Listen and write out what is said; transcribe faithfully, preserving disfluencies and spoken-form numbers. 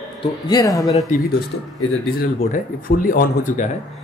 तो ये रहा मेरा टीवी दोस्तों, ये जो डिजिटल बोर्ड है ये फुल्ली ऑन हो चुका है।